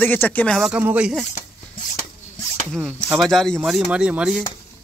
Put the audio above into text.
देखिए चक्के में हवा कम हो गई है। हवा जा रही है, मारिए मारिए मारिए।